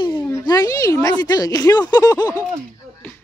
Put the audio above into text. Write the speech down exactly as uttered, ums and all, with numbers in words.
เฮ้ยมันสิถึงอีกอยู่